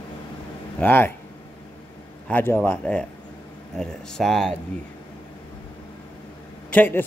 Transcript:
All right. How'd y'all like that? That's that side view. Check this.